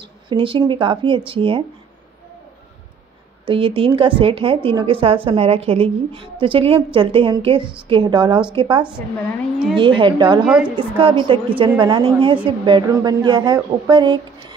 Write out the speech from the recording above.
Finishing भी काफ़ी अच्छी है। तो ये तीन का सेट है, तीनों के साथ समैरा खेलेगी। तो चलिए अब चलते हैं उनके उसके डॉल हाउस के पास। ये है डॉल हाउस, इसका अभी तक किचन बना नहीं है, सिर्फ बेडरूम बन गया है। ऊपर एक।